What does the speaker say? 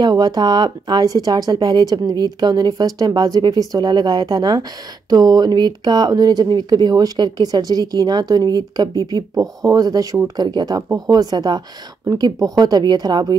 क्या हुआ था, आज से 4 साल पहले जब नवीद का उन्होंने फ़र्स्ट टाइम बाजू पे फिस्टुला लगाया था ना, तो नवीद का उन्होंने जब नवीद को बेहोश करके सर्जरी की ना, तो नवीद का बीपी बहुत ज़्यादा शूट कर गया था, बहुत ज़्यादा, उनकी बहुत तबीयत ख़राब हुई।